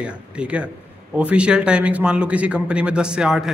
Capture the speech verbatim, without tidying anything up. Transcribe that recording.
हैं, ठीक है। ऑफिशियल टाइमिंग्स मान लो किसी कंपनी में दस से आठ है।